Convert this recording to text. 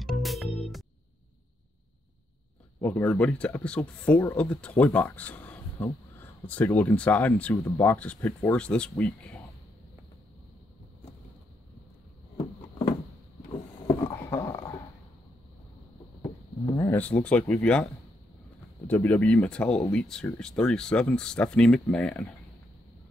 Welcome everybody to episode 4 of the Toy Box. Well, let's take a look inside and see what the box has picked for us this week. Aha. Alright, so it looks like we've got the WWE Mattel Elite Series 37 Stephanie McMahon.